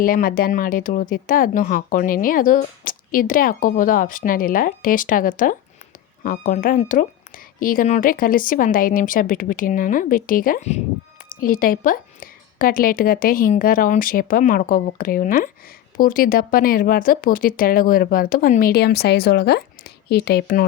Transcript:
ಮಧ್ಯಾಹ್ನ ಮಾಡಿದ್ದು ಉಳ್ದಿತ್ತು, ಅದನ್ನು ಹಾಕ್ಕೊಂಡೀನಿ. ಅದು ಇದ್ದರೆ ಹಾಕ್ಕೋಬೋದು, ಆಪ್ಷನಲ್ ಇಲ್ಲ, ಟೇಸ್ಟ್ ಆಗುತ್ತೆ ಹಾಕ್ಕೊಂಡ್ರೆ ಅಂತೂ. ಈಗ ನೋಡಿರಿ, ಕಲಸಿ ಒಂದು 5 ನಿಮಿಷ ಬಿಟ್ಬಿಟ್ಟಿನಿ ನಾನು. ಬಿಟ್ಟೀಗ ಈ ಟೈಪ್ ಕಟ್ಲೆಟ್ ಗತೆ ಹಿಂಗೆ ರೌಂಡ್ ಶೇಪ ಮಾಡ್ಕೋಬೇಕ್ರಿ ಇವನ್ನ. ಪೂರ್ತಿ ದಪ್ಪನೇ ಇರಬಾರ್ದು, ಪೂರ್ತಿ ತೆಳ್ಳಗೂ ಇರಬಾರ್ದು, ಒಂದು ಮೀಡಿಯಮ್ ಸೈಜ್ ಒಳಗೆ ಈ ಟೈಪ್ ನೋಡಿ.